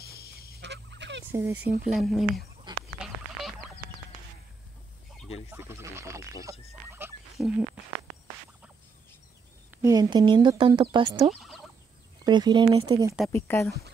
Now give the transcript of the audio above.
Se desinflan, miren. ¿Ya le hiciste caso con los parches? Miren, teniendo tanto pasto, prefieren este que está picado.